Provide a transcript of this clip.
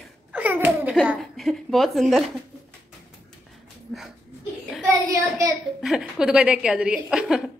बहुत सुंदर। खुद को ही देख के हंस रही है।